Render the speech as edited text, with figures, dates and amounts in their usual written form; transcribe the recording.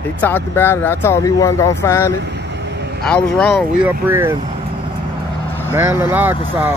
He talked about it. I told him he wasn't gonna find it. I was wrong. We up here in Manland, Arkansas.